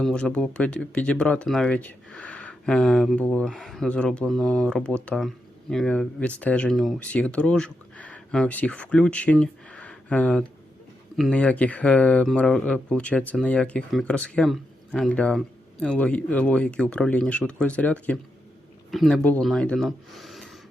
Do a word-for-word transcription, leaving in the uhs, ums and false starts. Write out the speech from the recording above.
Можна було під- підібрати, навіть е, було зроблено робота е, відстеженню всіх дорожок, е, всіх включень, е, ніяких, е, мара- е, получається, ніяких мікросхем для логі- логіки управління швидкої зарядки не було знайдено.